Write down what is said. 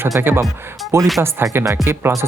থাকে বা পলিপাস থাকে নাকে, প্লাস।